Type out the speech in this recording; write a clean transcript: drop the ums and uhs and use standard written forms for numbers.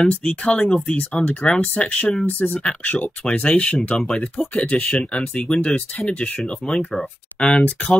And the culling of these underground sections is an actual optimization done by the Pocket Edition and the Windows 10 edition of Minecraft. And